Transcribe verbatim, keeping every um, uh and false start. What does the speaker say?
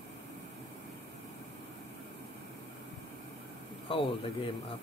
Hold the game up.